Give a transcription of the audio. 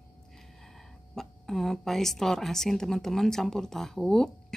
Pais telur asin teman-teman, campur tahu.